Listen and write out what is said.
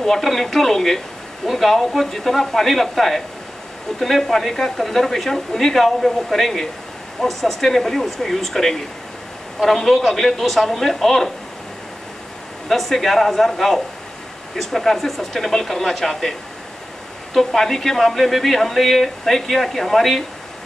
Water neutral होंगे। उन गांवों को जितना पानी लगता है उतने पानी का कंजर्वेशन उन्हीं गांवों में वो करेंगे और सस्टेनेबली उसको यूज़ करेंगे। और हम लोग अगले 2 सालों में और 10 से 11 हज़ार गांव इस प्रकार से सस्टेनेबल करना चाहते हैं। तो पानी के मामले में भी हमने ये तय किया कि हमारी।